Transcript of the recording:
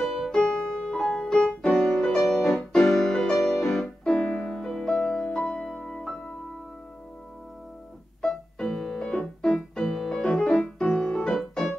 (no speech)